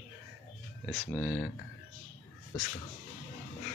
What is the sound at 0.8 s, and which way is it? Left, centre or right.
Speech, centre.